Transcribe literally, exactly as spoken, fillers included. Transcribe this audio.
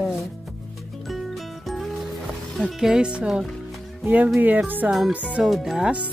Okay, so here we have some sawdust.